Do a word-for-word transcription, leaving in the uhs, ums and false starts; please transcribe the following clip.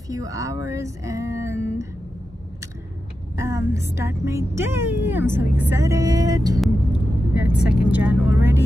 Few hours and um, start my day. I'm so excited. It's second Jan already.